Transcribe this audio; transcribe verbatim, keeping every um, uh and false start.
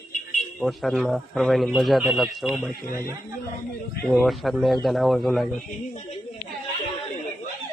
વરસાદમાં ફરવાની મજા જ અલગ છે હો. બાકી તમે વરસાદમાં એકદમ આવો જુનાગઢ.